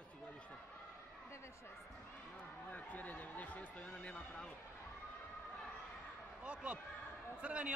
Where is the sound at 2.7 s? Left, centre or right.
Left.